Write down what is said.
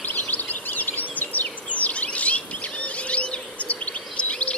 (no speech)